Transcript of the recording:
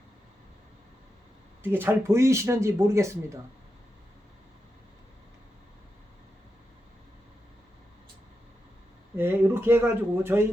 어떻게 잘 보이시는지 모르겠습니다. 예, 이렇게 해가지고 저희.